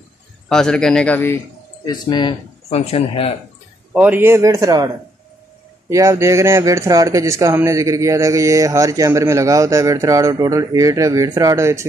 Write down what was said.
हासिल करने का भी इसमें फंक्शन है। और ये विड्थ राड है, ये आप देख रहे हैं विड्थ राड के, जिसका हमने जिक्र किया था कि ये हर चैम्बर में लगा होता है विड्थ राड, और total 8 width rad.